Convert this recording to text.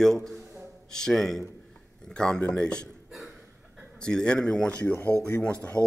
Guilt, shame, and condemnation. See, the enemy wants you to hold, he wants to hold.